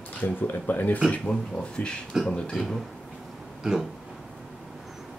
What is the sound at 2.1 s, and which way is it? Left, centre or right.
Speech, centre.